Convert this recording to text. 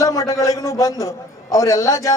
ಮಠಗಳಿಗೂ ಬಂದು ಅವರೆಲ್ಲ.